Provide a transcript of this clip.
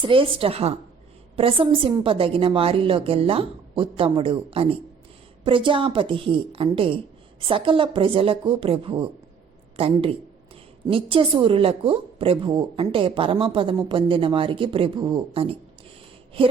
శ్రేష్ఠ ప్రశంసింపదగిన వారిలోకెల్లా ఉత్తముడు అని. ప్రజాపతి అంటే సకల ప్రజలకు ప్రభువు, తండ్రి. నిత్యసూరులకు ప్రభువు అంటే పరమపదము పొందిన వారికి ప్రభువు అని.